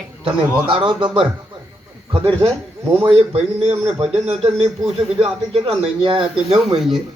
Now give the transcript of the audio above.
તમે વગાડો જબર, ખબર છે? મોમાં એક ભાઈને મેં અમને ભજન હતું, મેં પૂછ્યું, કીધું આપે કેટલા મહિને આવ્યા? કે 9 મહિને.